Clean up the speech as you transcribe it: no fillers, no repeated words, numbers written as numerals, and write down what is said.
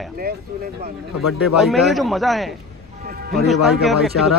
और बर्थडे भाई का जो मज़ा है और ये भाई का भाईचारा।